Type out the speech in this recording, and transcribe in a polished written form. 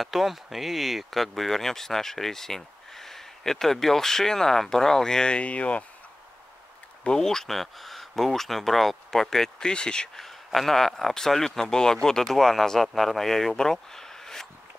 О том и как бы вернемся к нашей резине. Это белшина, брал я ее бэушную брал по 5000. Она абсолютно была года два назад, наверное, я ее брал.